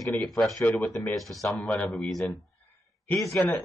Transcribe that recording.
Going to get frustrated with The Miz for some whatever reason. He's going to